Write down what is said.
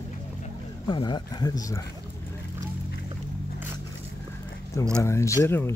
Oh no, here's the 1AZ. It was.